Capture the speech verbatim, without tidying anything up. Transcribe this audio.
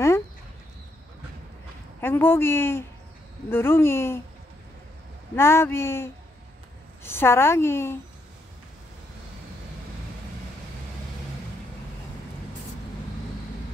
응? 행복이, 누룽이, 나비, 사랑이.